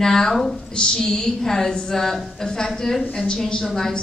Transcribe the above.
Now she has affected and changed the lives.